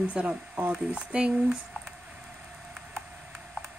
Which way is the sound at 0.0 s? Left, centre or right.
Right.